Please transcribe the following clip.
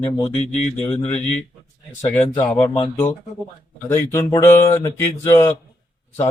मोदीजी, देवेंद्रजी सगळ्यांचा आभार मानतो. आता इथून पुढं नक्कीच.